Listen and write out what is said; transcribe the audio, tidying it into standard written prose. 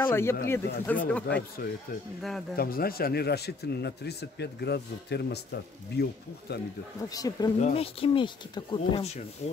Я пледы да, называю. Да, все это. Да. Там, знаете, они рассчитаны на 35 градусов термостат. Биопух там идет. Вообще прям мягкий-мягкий такой прям. Очень.